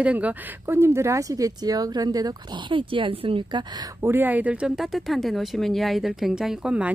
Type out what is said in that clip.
된 거 꽃님들 아시겠지요? 그런데도 그대로 있지 않습니까? 우리 아이들 좀 따뜻한 데 놓으시면 이 아이들 굉장히 꽃 많이.